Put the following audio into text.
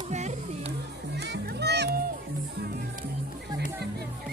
Verdi.